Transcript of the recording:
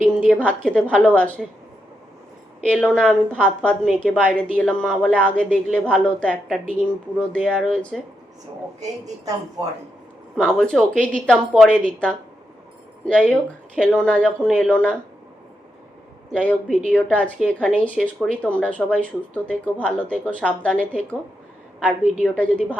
ডিম দিয়ে ভাত খেতে ভালোবাসে। এলো না, আমি ভাত ফাত মেখে বাইরে দিয়ে এলাম। মা বলে আগে দেখলে ভালো হতো, একটা ডিম পুরো দেয়া রয়েছে। ওকেই দিতাম পরে। মা বলছে ওকেই দিতাম পরে দিতাম। যাই হোক, খেলো না যখন এলো না। যাই হোক, ভিডিওটা আজকে এখানেই শেষ করি। তোমরা সবাই সুস্থ থেকো, ভালো থেকো, সাবধানে থেকো। আর ভিডিওটা যদি